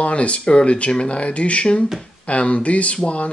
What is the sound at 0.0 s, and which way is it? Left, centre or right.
Speech, left.